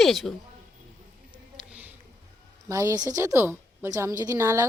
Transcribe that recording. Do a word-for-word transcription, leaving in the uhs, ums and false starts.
দিয়েছো? ভাই এসেছে তো, বলছে আমি যদি না লাগা।